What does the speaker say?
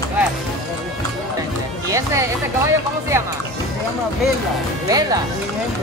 Claro. ¿Y ese caballo cómo se llama? Se llama Vela. Vela.